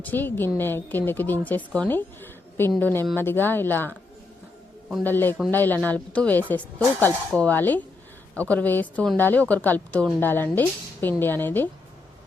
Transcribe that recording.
గిన్నె కిందకి దించేసుకొని పిండు నెమ్మదిగా ఇలా ఉండలు లేకుండా ఇలా నలుపుతూ వేసేస్తూ కలుపుకోవాలి. ఒకరు వేస్తూ ఉండాలి, ఒకరు కలుపుతూ ఉండాలండి పిండి అనేది.